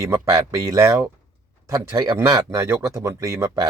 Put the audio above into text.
มา 8 ปีแล้ว ท่านใช้อำนาจนายกรัฐมนตรีมา